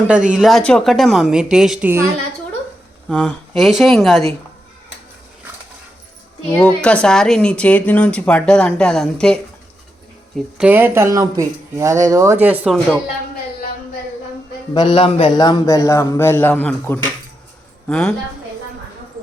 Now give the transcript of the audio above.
ఉంటుంది. ఇలాచి ఒక్కటే mummy tasty. అలా చూడు. వేసే ఇంకా అది. ఒక్కసారి నీ చేతి నుంచి పడ్డదంటే అది అంతే, ఇట్లే తలనొప్పి, ఏదేదో చేస్తుంటావు. బెల్లం బెల్లం బెల్లం. బెల్లం బెల్లం బెల్లం బెల్లం అనుకుంటూ. ఆ? బెల్లం బెల్లం.